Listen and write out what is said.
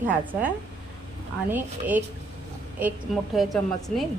घ्यायचं आहे आणि एक एक मोठ्या चम्मचने.